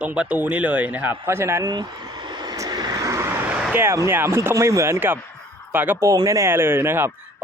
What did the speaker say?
ตรงประตูนี่เลยนะครับ เพราะฉะนั้น แก้มเนี่ยมันต้องไม่เหมือนกับฝากระโปรงแน่ๆเลยนะครับ